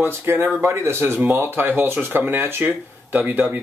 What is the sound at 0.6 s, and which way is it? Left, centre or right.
Speech, right.